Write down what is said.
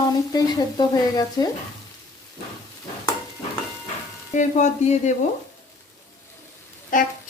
অনেকটাই সেদ্ধ হয়ে গেছে। এরপর দিয়ে দেব 1